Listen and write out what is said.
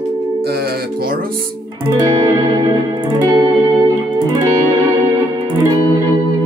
Chorus.